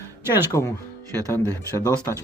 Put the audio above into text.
Ciężko mu się tędy przedostać.